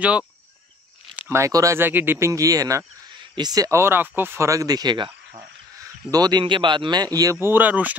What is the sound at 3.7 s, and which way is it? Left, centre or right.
Speech, right.